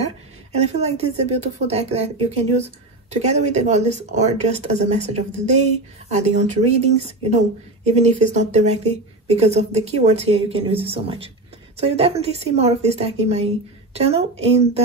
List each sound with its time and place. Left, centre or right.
0.0 s speech: right